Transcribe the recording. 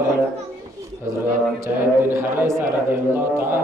হযরত যায়েদ বিন হারেসা রাদিয়াল্লাহু তাআলা।